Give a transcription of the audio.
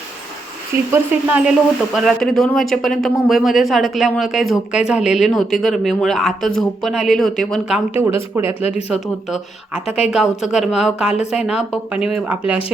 Sleeper सीटनं आलेलं होतं, पण रात्री 2 वाजेपर्यंत मुंबईमध्येच अडकल्यामुळे काही झोप काही झालेली नव्हती गरमीमुळे. आता झोप पण आलेली होती, पण काम तेवढंच पुढ्यातलं दिसत होतं. आता काही गावचं गरमा कालच आहे ना, पप्पाने आपल्या.